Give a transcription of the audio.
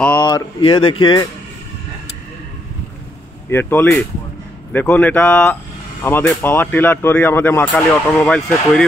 আর ইয়ে দেখিয়ে, ইয়ে টলি দেখুন, এটা আমাদের power tiller trolley আমাদের মা কালী অটোমোবাইলসে তৈরি।